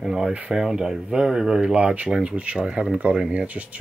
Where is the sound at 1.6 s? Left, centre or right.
Right.